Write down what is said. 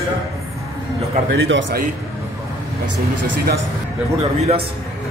Los cartelitos ahí, con sus lucecitas de Burger Vilas.